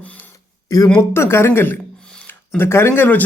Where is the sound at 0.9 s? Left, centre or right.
Left.